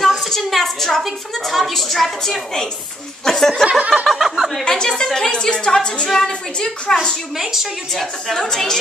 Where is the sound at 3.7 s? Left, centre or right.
Right.